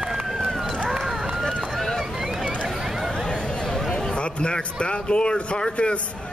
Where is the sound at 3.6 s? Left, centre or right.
Centre.